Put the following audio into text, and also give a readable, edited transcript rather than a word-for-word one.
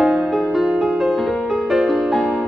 (no speech)